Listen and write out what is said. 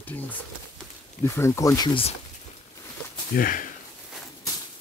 Things, different countries. Yeah.